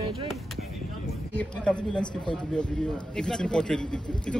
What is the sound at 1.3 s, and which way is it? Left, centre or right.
Speech, centre.